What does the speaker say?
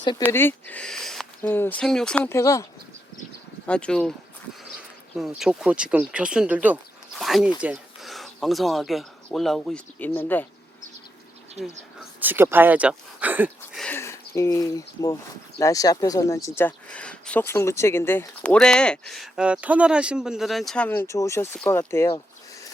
샛별이 생육 상태가 아주 좋고 지금 겨순들도 많이 이제 왕성하게 올라오고 있는데 지켜봐야죠. 이 뭐 날씨 앞에서는 진짜 속수무책인데 올해 터널 하신 분들은 참 좋으셨을 것 같아요.